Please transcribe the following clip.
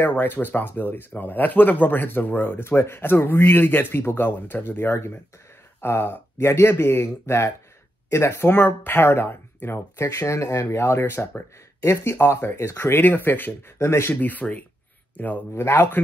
Rights and responsibilities and all that. That's where the rubber hits the road. That's what really gets people going in terms of the argument. The idea being that in that former paradigm, you know, fiction and reality are separate. If the author is creating a fiction, then they should be free, you know, without